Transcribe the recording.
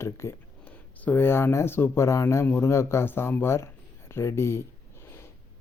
இருக்குது. சுவையான சூப்பரான முருங்கைக்காய் சாம்பார் ரெடி.